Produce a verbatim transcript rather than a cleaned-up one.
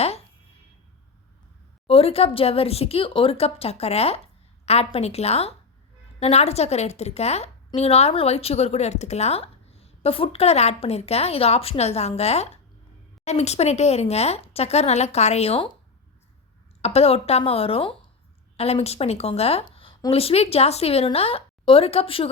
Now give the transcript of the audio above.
ஒரு கப் ஜவ்வரிசிக்கு ஒரு கப் சர்க்கரை ஆட் பண்ணிக்கலாம். நான் நாட்டு சர்க்கரை எடுத்திருக்கேன். நீங்கள் normal white sugar கூட எடுத்துக்கலாம். இப்போ food colour add பண்ணியிருக்கேன். இது ஆப்ஷனல் தாங்க. மிக்ஸ் பண்ணிகிட்டே இருங்க. சர்க்கரை நல்லா கரையும், அப்போ தான் ஒட்டாமல் வரும். நல்லா மிக்ஸ் பண்ணிக்கோங்க. உங்களுக்கு ஸ்வீட் ஜாஸ்தி வேணும்னா ஒரு கப் சுகர்.